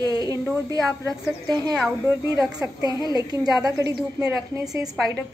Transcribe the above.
ये इंडोर भी आप रख सकते हैं, आउटडोर भी रख सकते हैं, लेकिन ज़्यादा कड़ी धूप में रखने से स्पाइडर।